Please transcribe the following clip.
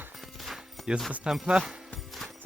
Jest dostępne.